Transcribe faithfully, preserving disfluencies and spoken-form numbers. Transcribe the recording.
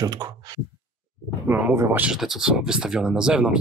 Środku. No, mówię właśnie, że te, co są wystawione na zewnątrz,